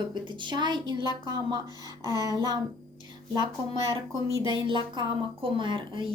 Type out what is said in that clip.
Пити чай en la cama, la comer comida en la cama, comer.